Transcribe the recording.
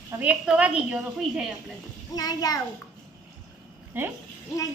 હવે એક તો વાગી ગયો, હવે સુઈ જાય આપણે. ના જાવ. હે? ના.